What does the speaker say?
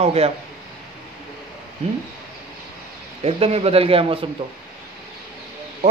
हो गया। एकदम ही बदल गया मौसम तो।